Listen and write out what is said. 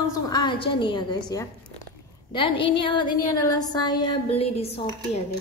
Langsung aja nih ya guys ya. Dan ini alat ini adalah saya beli di Shopee ya guys.